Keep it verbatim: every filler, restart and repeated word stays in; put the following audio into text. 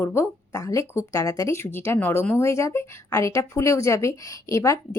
করব, তাহলে খুব তাড়াতাড়ি সুজিটা নরমও হয়ে যাবে আর এটা ফুলেও যাবে। এবার।